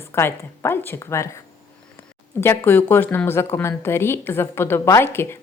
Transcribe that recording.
Натискайте пальчик вверх. Дякую кожному за коментарі, за вподобайки.